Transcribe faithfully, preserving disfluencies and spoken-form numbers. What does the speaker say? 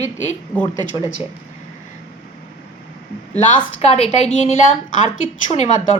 ঘটতে চলেছে। Last card এটাই নিয়ে নিলাম, আর কিচ্ছু নেওয়ার দরকার।